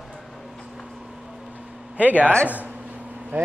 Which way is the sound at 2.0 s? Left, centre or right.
Right.